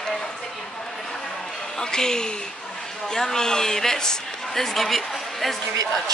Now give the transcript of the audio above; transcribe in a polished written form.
Okay, yummy. Let's give it a